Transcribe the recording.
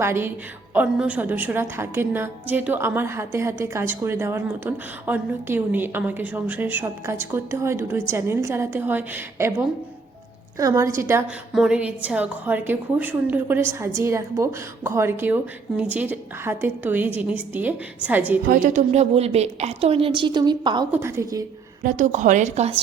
বাড়ির অন্য সদস্যরা থাকেন না, যেহেতু আমার হাতে হাতে কাজ করে দেওয়ার মতন অন্য কেউ নেই। আমাকে সংসারের সব কাজ করতে হয়, দুটো চ্যানেল চালাতে হয় এবং আমার যেটা মনের ইচ্ছা ঘরকে খুব সুন্দর করে সাজিয়ে রাখবো, ঘরকেও নিজের হাতের তৈরি জিনিস দিয়ে সাজিয়ে। হয়তো তোমরা বলবে এত এনার্জি তুমি পাও কোথা থেকে? আমরা তো ঘরের কাজ।